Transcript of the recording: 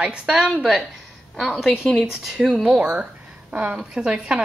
Likes them, but I don't think he needs two more, because I kind